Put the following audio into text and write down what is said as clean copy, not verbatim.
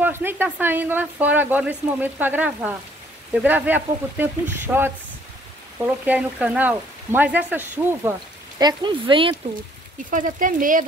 Gosto nem tá saindo lá fora agora nesse momento para gravar. Eu gravei há pouco tempo uns shorts, coloquei aí no canal, mas essa chuva é com vento e faz até medo.